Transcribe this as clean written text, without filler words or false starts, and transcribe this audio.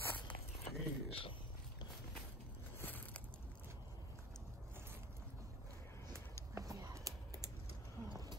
Jeez. Where we at? Oh.